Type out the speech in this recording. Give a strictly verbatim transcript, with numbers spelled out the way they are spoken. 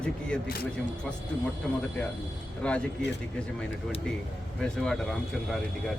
రాజకీయ దిగ్గజం, ఫస్ట్ మొట్టమొదట రాజకీయ దిగ్గజమైనటువంటి బెజవాడ రామచంద్రారెడ్డి గారి.